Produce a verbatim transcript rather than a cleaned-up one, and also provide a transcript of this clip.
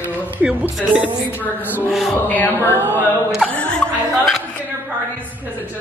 We almost This super cool amber glow, which I love for dinner parties because it just